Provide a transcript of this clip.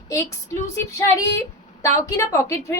Exclusive sari, তাও কিনা pocket.